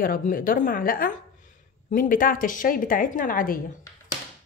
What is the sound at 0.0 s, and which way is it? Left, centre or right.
Speech, left.